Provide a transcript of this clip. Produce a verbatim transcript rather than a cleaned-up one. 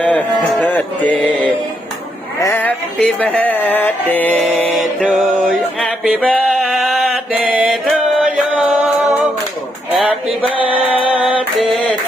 Birthday, Happy birthday to you. Happy birthday to you. Happy birthday.